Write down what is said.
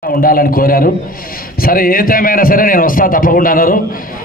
ఉండాలని కోరారు. సరే, ఏ టైం అయినా సరే నేను వస్తా తప్పకుండా అన్నారు.